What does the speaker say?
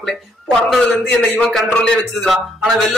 பிறந்ததுல இருந்து என்ன இவன் கண்ட்ரோல்லே வச்சிருக்கான். ஆனா வெளில.